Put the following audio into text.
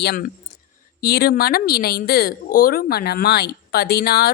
இருமனம் இணைந்து ஒரு மனமாய் 16.